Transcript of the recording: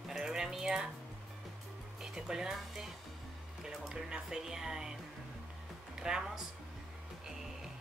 Me regaló una amiga este colgante que lo compré en una feria en Ramos.